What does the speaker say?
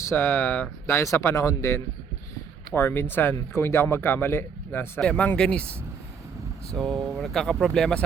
Dahil sa panahon din or minsan kung hindi ako magkamali, nasa manganese. So nagkakaproblema sa